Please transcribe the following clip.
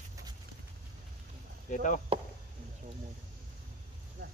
Ito.